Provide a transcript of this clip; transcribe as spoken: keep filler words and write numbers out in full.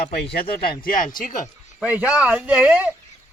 પૈસા તો ટાઈમથી હાલશી કે? પૈસા હાલ દે.